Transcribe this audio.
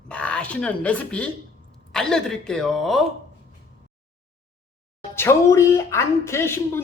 맛있는 레시피 알려드릴게요. 저울이 안 계신 분.